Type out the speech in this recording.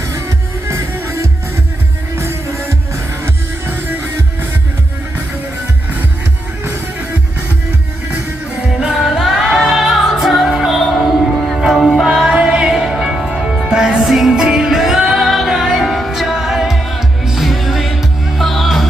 เวลาแล้วเธอคงต้องไป แต่สิ่งที่เหลือในใจ ชีวิตของ